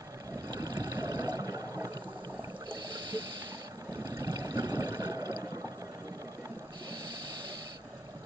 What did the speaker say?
(no speech)